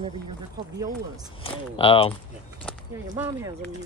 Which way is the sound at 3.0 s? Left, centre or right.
Centre.